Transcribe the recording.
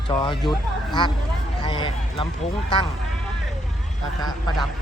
จอหยุดพักให้ลำโพงตั้ง แล้วก็ประดับ